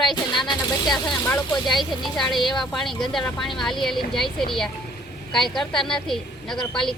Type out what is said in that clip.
છે, નાના નાના બચ્ચા છે ને બાળકો જાય છે નિશાળે, એવા પાણી ગંદાડા પાણીમાં હાલી હાલીને જાય છે રહ્યા, કાંઈ કરતા નથી નગરપાલિકા.